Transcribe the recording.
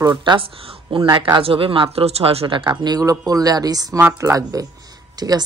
Floor touch, উন্নায় কাজ হবে, মাত্র 600 টাকা। আপনি এগুলো পরলে আর স্মার্ট লাগবে, ঠিক আছে।